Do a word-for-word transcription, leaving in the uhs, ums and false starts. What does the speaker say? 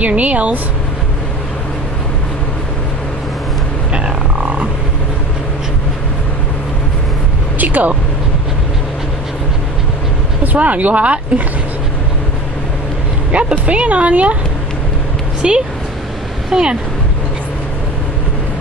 Your nails. Oh. Chico. What's wrong? You hot? You got the fan on ya. See? Fan.